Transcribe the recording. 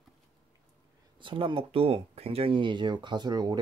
산란목도 굉장히 이제 가수를 오래